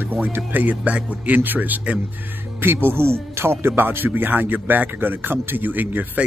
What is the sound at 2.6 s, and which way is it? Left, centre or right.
Speech, right.